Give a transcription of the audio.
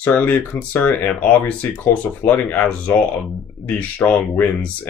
Certainly a concern, and obviously coastal flooding as a result of these strong winds.